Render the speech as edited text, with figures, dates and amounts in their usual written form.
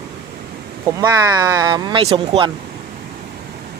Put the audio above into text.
ผมว่าไม่สมควร